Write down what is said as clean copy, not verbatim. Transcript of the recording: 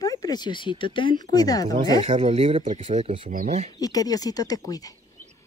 Ay, preciosito, ten cuidado, Bueno, pues vamos a dejarlo libre para que se vaya con su mamá. Y que Diosito te cuide.